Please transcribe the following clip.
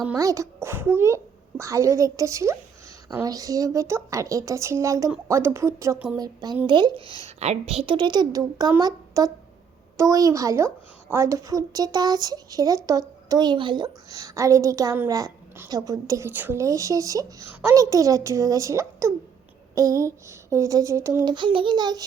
মা এটা খুবই ভালো দেখতে ছিল আমার হিসাবে তো। আর এটা ছিল একদম অদ্ভুত রকমের প্যান্ডেল। আর ভেতরে তো দুর্গা মা তত্ত্বই ভালো, অদ্ভুত যেটা আছে সেটা তত্ত্বই ভালো। আর এদিকে আমরা ঠাকুর দেখে চলে এসেছি, অনেকটাই রাত্রি হয়ে গেছিলো। তো এই ভিডিওটা যদি তোমাদের ভালো লাগে লাইক।